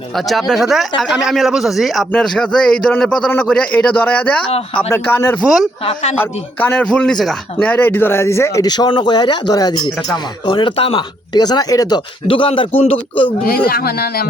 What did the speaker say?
আচ্ছা, আপনার সাথে আমি আমি এলা বুঝতেছি, আপনার সাথে এই ধরনের প্রতারণা করিয়া এটা ধরাইয়া দেয়া আপনার কানের ফুল আর কানের ফুল নিচে গা নেহাইরা এটি ধরাইয়া দিছে, এটি স্বর্ণ কইয়া ধরাইয়া দিছে, এটা তামা, ঠিক আছে না? এটা তো দোকানদার কোন এই যে এখন।